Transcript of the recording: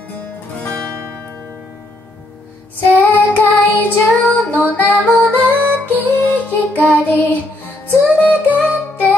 世界中の名もなき光つながって。